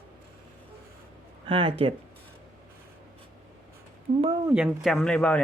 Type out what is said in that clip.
57 เบ้า ยังจำเลยเบ้า